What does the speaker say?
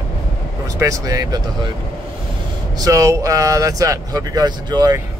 It was basically aimed at the hood. So that's that. Hope you guys enjoy.